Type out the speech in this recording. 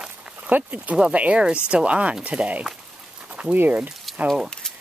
Well, the air is still on today. Weird how.